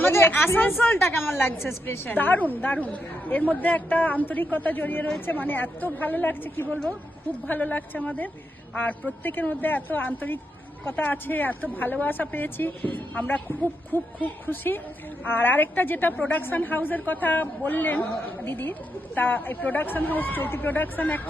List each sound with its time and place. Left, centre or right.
0.0 s speech: left
2.0 s a man's voice: left